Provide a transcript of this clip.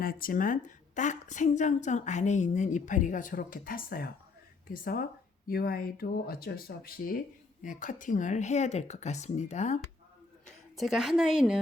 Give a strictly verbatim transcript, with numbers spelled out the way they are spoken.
않았지만 딱 생장점 안에 있는 이파리가 저렇게 탔어요. 그래서 이 아이도 어쩔 수 없이 커팅을 해야 될 것 같습니다. 제가 한 아이는